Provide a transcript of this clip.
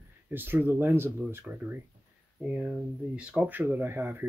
Is through the lens of Louis Gregory. And the sculpture that I have here